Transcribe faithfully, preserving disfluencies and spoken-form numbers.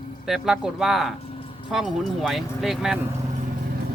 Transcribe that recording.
แต่ปรากฏว่าช่องหุนหวยเลขแม่น